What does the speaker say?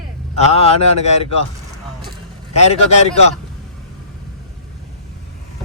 ആ ആണ് ആണ്, കയറിക്കോ കയറിക്കോ കയറിക്കോ.